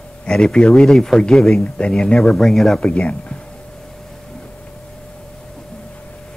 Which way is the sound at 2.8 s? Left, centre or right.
Left.